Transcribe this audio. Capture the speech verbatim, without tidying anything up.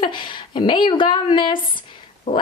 I may have gotten this